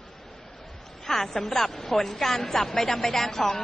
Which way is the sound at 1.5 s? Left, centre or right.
Centre.